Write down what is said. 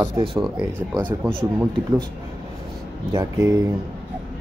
Eso se puede hacer con sus múltiplos, ya que